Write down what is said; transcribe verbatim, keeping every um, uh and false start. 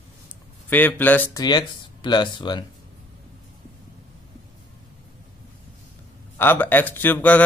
फिर plus three x plus one. अब x cube का।